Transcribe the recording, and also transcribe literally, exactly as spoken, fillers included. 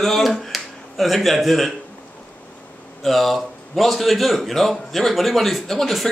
You know, I think that did it. Uh, what else could they do? You know, they were, they wanted, they wanted to figure.